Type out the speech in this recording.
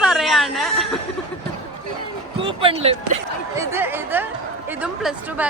പറയാണ്. കൂപ്പണില്. ഇതും +2.